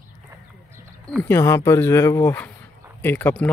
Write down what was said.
यहाँ पर जो है वो एक अपना।